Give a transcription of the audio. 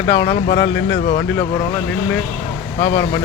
ஆனாலும் பரவாயில்ல, நின்று இப்போ வண்டியில் போகிறவங்களாம் நின்று வியாபாரம் பண்ணி.